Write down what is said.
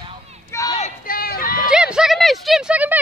Jim, second base! Jim, second base!